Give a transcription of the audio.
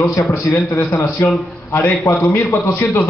Yo sea presidente de esta nación, haré 4.400.